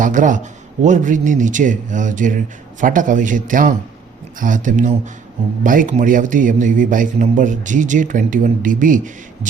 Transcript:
સાગરા ઓવરબ્રિજની નીચે જે ફાટક આવે છે ત્યાં તેમનો બાઇક મળી આવતી. એમનો EV bike number GJ 21 DB.